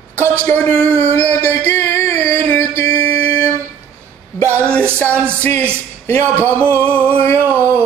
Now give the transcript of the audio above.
Kaç gönüle de girdim, ben sensiz yapamıyorum.